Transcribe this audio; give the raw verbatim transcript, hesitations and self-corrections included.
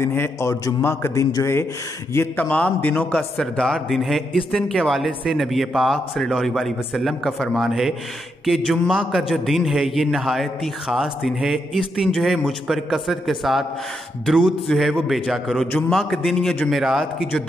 दिन है और जुम्मा का दिन जो है ये तमाम दिनों का सरदार दिन है। इस दिन के हवाले से नबी पाक सल्लल्लाहु अलैहि वसल्लम का फरमान है कि जुम्मा का जो दिन है ये नहायत ही ख़ास दिन है। इस दिन जो है मुझ पर कसरत के साथ दरूद जो है वो भेजा करो। जुम्मा के दिन या जुमेरात की जो।